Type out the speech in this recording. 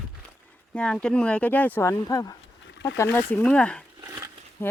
ย่างจนเมื่อยก็ยายสอนพากันว่าสิเมื่อ